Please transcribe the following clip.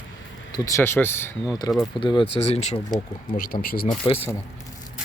Тут ще щось, ну, треба подивитися з іншого боку, може, там щось написано.